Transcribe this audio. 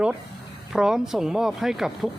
รถพร้อมส่งมอบให้กับทุก